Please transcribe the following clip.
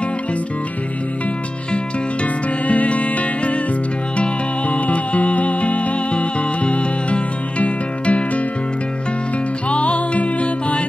Must wait till this day is done. Come by.